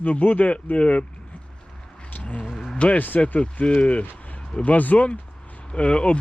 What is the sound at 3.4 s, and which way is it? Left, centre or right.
Speech, left.